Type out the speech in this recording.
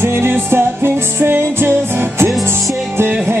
Strangers stopping strangers just to shake their hands.